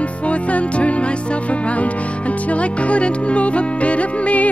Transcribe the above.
Forth and turned myself around until I couldn't move a bit of me.